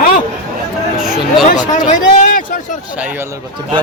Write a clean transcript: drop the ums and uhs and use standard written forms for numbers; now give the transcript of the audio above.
বেশ সুন্দর বাচ্চা, শাহিওয়ালের বাচ্চা।